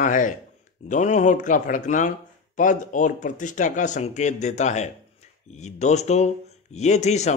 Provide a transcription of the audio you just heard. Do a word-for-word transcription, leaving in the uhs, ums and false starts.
है। दोनों होंठ का फड़कना पद और प्रतिष्ठा का संकेत देता है। दोस्तों, ये थी।